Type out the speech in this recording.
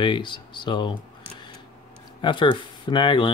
Base. So after finagling,